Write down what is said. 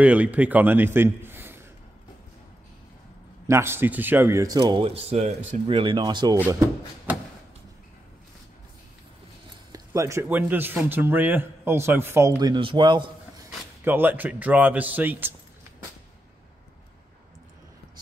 Really pick on anything nasty to show you at all. It's in really nice order. Electric windows front and rear, also folding as well. Got electric driver's seat.